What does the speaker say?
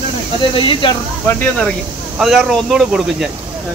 അതെ, ഈ ചേട്ടൻ വണ്ടിയിൽ നിന്ന് ഇറങ്ങി, അത് കാരണം ഒന്നുകൂടെ കൊടുക്കും ഞാൻ.